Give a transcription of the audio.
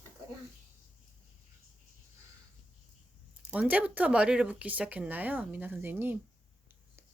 언제부터 머리를 묶기 시작했나요, 미나 선생님?